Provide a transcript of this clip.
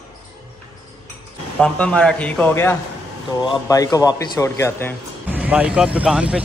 Pump हमारा ठीक हो गया, तो अब बाइक को वापस छोड़ के आते हैं। बाइक को अब दुकान पे।